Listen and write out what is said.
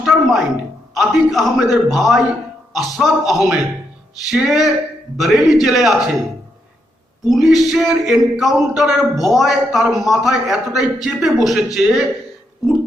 Master mind Atik আহমেদের ভাই আশরাফ আহমেদ, সে বেরেলি জেলে আছে। পুলিশের এনকাউন্টারের ভয় তার মাথায় এতটাই চেপে বসেছে, উঠতে